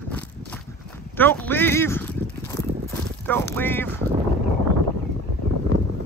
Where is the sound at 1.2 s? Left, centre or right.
Centre.